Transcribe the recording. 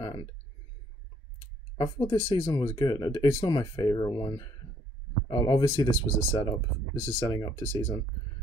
And I thought this season was good. It's not my favorite one. Obviously, this was a setup. This is setting up to season.